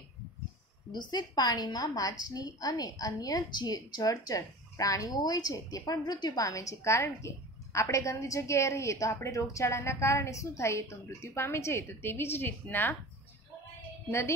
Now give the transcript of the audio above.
દૂષિત પાણીમાં માછલી અને અન્ય જળચર પ્રાણીઓ હોય છે તે પણ મૃત્યુ પામે છે. કારણ કે આપણે ગંદી જગ્યાએ રહીએ તો આપણે રોગચાળાના કારણે શું થાય? તો મૃત્યુ પામી જઈએ. તો તેવી જ રીતના નદી.